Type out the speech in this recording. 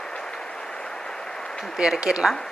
இப்போ இறக்கிடலாம்.